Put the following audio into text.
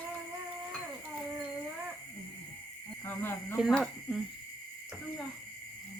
เอาแม่ กินแล้ว